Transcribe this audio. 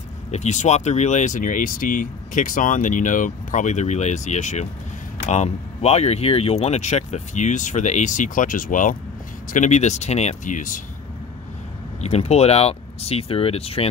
If you swap the relays and your AC kicks on, then you know probably the relay is the issue. While you're here, you'll want to check the fuse for the AC clutch as well. It's going to be this 10 amp fuse. You can pull it out, see through it. It's